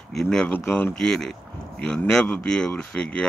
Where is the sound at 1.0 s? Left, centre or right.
Centre.